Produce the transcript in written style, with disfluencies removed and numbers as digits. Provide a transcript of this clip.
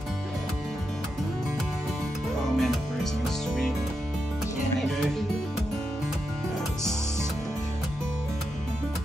Oh man, that bracing is sweet. Yeah, mango. That is sick.